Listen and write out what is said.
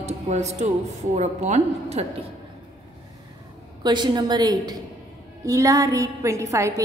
Equals to 4 upon 30. Question number 8. Ila read 25.